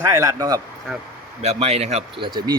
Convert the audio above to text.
ไทยรัฐเนาะครับ ครับ แบบใหม่นะครับก็จะมี